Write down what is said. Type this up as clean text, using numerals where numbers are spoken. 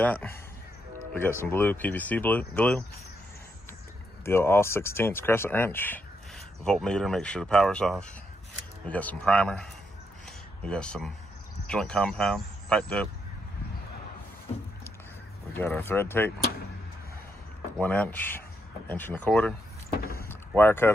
We got some blue PVC glue, the all 16ths crescent wrench, voltmeter, make sure the power's off. We got some primer. We got some joint compound, pipe dope. We got our thread tape, 1 inch, inch and a quarter, wire cutter.